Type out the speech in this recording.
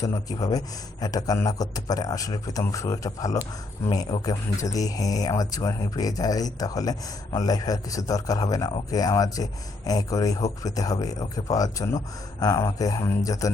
জন্য কিভাবে একটা কান্না করতে পারে। আসলে প্রীতম বসু একটা ভালো মেয়ে, ওকে যদি আমার জীবন পেয়ে যায় তাহলে আমার লাইফে আর কিছু দরকার হবে না। ওকে আমার যে করেই হোক পেতে হবে। ওকে পাওয়ার জন্য আমাকে যত।